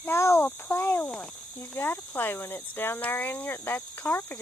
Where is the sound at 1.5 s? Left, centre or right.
Left.